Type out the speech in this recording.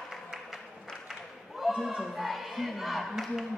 Judges, Kira.